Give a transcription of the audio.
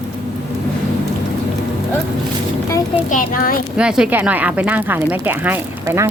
เออให้ช่วยแกะหน่อย แม่ช่วยแกะหน่อยอ่ะไปนั่งค่ะเดี๋ยวแม่แกะให้ไปนั่ง